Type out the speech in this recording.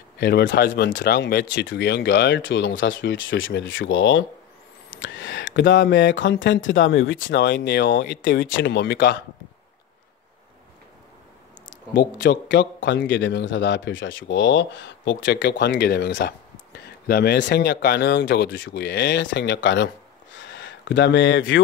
advertisement랑 match 두 개 연결, 주어 동사 수일치 조심해 두시고. 그 다음에 content 다음에 which 나와 있네요. 이때 which는 뭡니까? 목적격 관계대명사다 표시하시고 목적격 관계대명사. 그 다음에 생략 가능 적어두시고요. 생략 가능. 그 다음에 view.